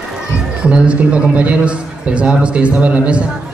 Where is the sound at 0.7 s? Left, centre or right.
Centre.